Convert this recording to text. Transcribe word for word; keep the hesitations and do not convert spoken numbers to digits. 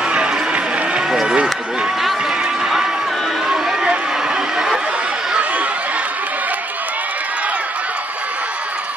Yeah, it is. It is.